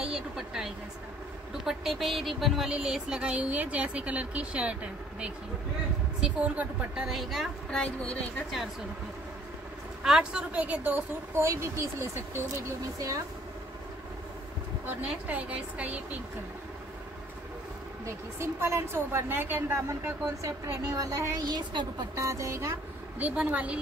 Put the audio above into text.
ये दुपट्टा आएगा इसका, दुपट्टे पे ये रिबन वाली लेस लगाई हुई है, जैसे कलर की शर्ट है। देखिए सिफोन का दुपट्टा रहेगा, प्राइस वही रहेगा 400 रुपये। 800 रुपये के दो सूट, कोई भी पीस ले सकते हो वीडियो में से आप। और नेक्स्ट आएगा इसका ये पिंक कलर। देखिए simple and sober neck and दामन का कॉन्सेप्ट रहने वाला है। ये इसका दुपट्टा आ जाएगा, रिबन वाली।